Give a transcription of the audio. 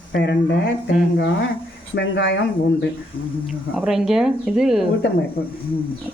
பிரண்டை, தேங்காய், வெங்காயம், பூண்டு. அப்புறம் இங்கே இது உளுத்தம் பருப்பு.